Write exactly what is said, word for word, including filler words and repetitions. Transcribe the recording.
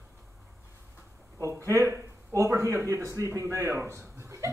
Okay, over here, here the sleeping bears.